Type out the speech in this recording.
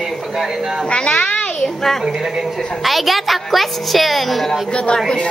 Nanay! I got a question. I got a question.